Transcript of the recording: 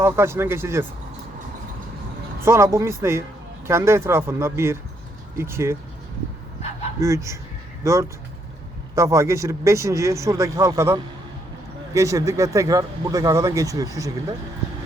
Halka içinden geçireceğiz. Sonra bu misneyi kendi etrafında 1, 2, 3, 4 defa geçirip 5.'yi şuradaki halkadan geçirdik ve tekrar buradaki halkadan geçiriyoruz şu şekilde.